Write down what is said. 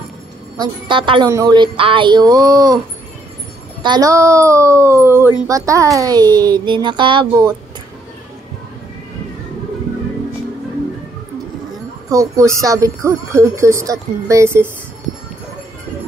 Magtatalon ulit tayo. Talon! Patay! Di nakabot. Focus, sabi ko. Focus tatlong beses.